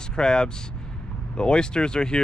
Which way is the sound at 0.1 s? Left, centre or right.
Centre.